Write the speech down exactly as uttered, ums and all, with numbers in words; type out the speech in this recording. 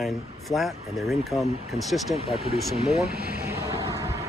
Flat and their income consistent by producing more.